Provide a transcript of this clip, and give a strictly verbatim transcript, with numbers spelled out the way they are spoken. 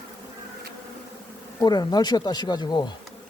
올해는 날씨가 따시가지고.